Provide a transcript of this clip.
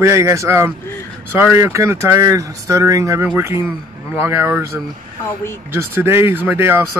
But yeah, you guys, sorry, I'm kind of tired, stuttering. I've been working long hours and all week. Just today is my day off, so.